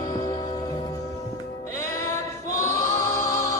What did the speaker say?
And